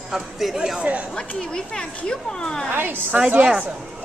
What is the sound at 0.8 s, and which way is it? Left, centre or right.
Speech, right.